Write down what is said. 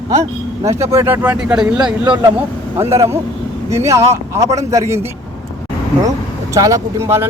నష్టపోయేటటువంటి ఇక్కడ ఇళ్ళము అందరము దీన్ని ఆపడం జరిగింది. చాలా కుటుంబాలను.